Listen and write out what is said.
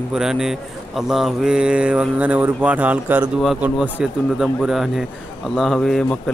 തമ്പുരാനെ. അള്ളാഹുവേ, അങ്ങനെ ഒരുപാട് ആൾക്കാർ ദുആ കൊണ്ട് വസിയത്തുണ്ട് തമ്പുരാനെ. അള്ളാഹുവേ, മക്കൾ.